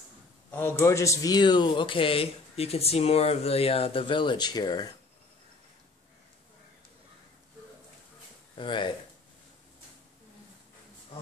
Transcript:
Oh, gorgeous view. Okay, you can see more of the village here. All right.